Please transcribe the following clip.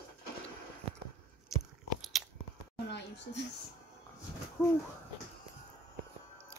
Not useless. Whew.